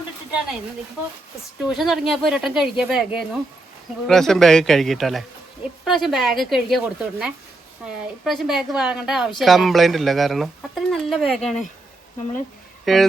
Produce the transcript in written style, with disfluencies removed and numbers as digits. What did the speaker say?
ഇട്ടിട്ടാണ് ഇപ്പോൾ ട്യൂഷൻ തുടങ്ങിയപ്പോൾ ഒരട്ടം കഴുകിയ ബാഗായിരുന്നു. ഇപ്രാവശ്യം ബാഗ് കഴുകിയിട്ടല്ലേ? ഇപ്രാവശ്യം ബാഗ് കഴുകിയ കൊടുത്തു വിടണേ. ഇപ്രാവശ്യം ബാഗ് വാങ്ങേണ്ട ആവശ്യം കംപ്ലൈന്റ് ഇല്ല, കാരണം അത്രയും നല്ല ബാഗാണ്. നമ്മള്.